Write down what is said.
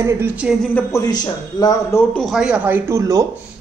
It will changing the position, low to high or high to low.